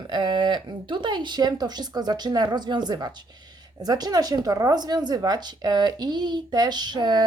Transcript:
Tutaj się to wszystko zaczyna rozwiązywać. Zaczyna się to rozwiązywać i też.